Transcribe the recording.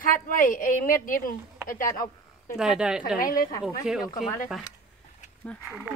คัดไว้ไอ้เม็ดดิน อาจารย์เอาไป ได้ ได้ ข้างในเลยค่ะ โอเค มายก โอเค เข้ามาเลยค่ะ ไป มา